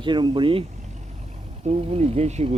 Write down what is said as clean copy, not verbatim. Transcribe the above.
하시는 분이 두 분이 계시고.